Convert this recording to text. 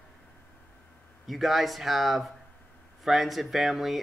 You guys have friends and family.